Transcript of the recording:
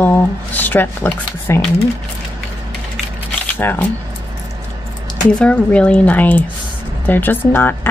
Strip looks the same. So these are really nice. They're just not